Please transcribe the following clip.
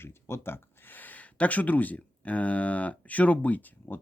Жити. От так. Так що, друзі, що робити? От.